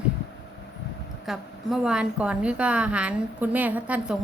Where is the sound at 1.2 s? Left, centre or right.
Centre.